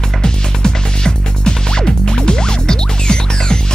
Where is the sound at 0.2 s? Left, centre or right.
Left.